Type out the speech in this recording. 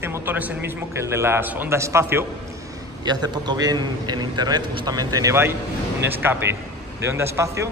Este motor es el mismo que el de las Honda Spacio y hace poco vi en internet, justamente en eBay, un escape de Honda Spacio.